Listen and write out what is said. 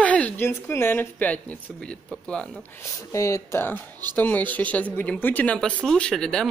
Ждинскую, наверное, в пятницу будет по плану. Это, что мы еще сейчас будем? Путина послушали, да?